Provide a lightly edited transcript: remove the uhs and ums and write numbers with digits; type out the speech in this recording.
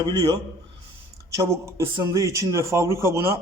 Biliyor. Çabuk ısındığı için de fabrika buna.